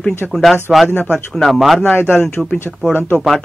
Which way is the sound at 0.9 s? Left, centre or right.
Left.